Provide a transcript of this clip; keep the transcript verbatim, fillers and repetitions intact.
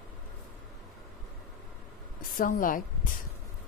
Sunlight.